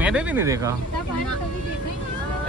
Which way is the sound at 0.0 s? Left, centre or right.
Centre.